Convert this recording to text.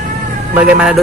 Bagaimana.